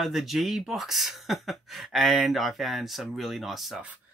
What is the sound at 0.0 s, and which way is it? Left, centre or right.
Speech, centre.